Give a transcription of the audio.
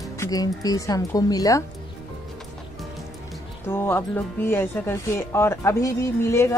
Green peas हमको मिला। तो आप लोग भी ऐसा करके, और अभी भी मिलेगा।